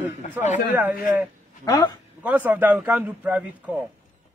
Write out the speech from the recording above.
So we are here. Huh? Because of that, we can't do private call.